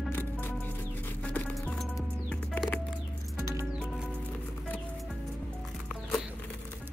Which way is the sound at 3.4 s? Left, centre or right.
Centre.